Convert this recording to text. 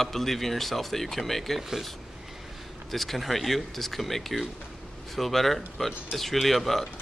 Believe in yourself that you can make it, because this can hurt you, this can make you feel better, but it's really about